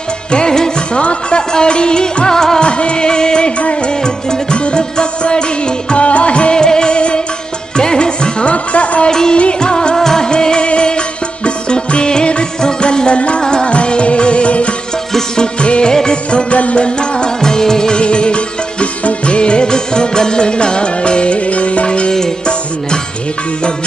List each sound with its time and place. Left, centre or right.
0.9 s music: left; by 2.6 s centre
2.6 s music: left
5.9 s music: left
6.5 s music: left
9.1 s music: left
9.6 s music of bollywood: left
9.9 s music: centre
10.3 s music: left
13.7 s music: left
15.9 s music: left
16.3 s music: left
17.4 s music: left
17.9 s music: left
21.5 s music: left